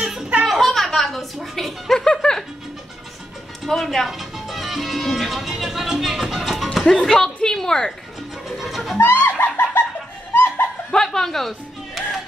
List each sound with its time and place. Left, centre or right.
0.0 s a sound: centre
0.5 s music: centre
2.0 s a woman's voice: centre
3.6 s a woman's voice: centre
8.5 s music: centre
8.9 s music: left
10.9 s music: centre